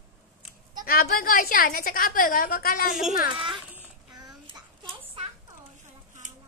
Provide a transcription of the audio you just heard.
Apa kau, Aisyah? Nak cakap apa kalau kau kalah lemah? Tak kisah pun kalau kalah.